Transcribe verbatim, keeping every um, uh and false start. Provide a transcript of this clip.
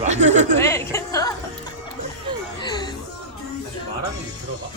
왜? 괜찮아? 말하는 게 들어가?